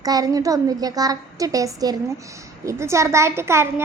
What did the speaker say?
കരിഞ്ഞിട്ടൊന്നുമില്ല, correct taste ആയിരുന്നു. ഇത് ചെറുതായിട്ട് കരിഞ്ഞ.